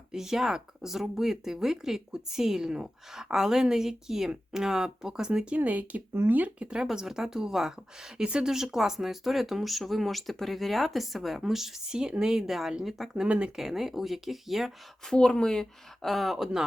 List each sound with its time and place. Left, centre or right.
0.1 s speech: centre
5.5 s speech: right
6.6 s speech: centre
13.2 s speech: right
13.6 s speech: centre
15.0 s speech: centre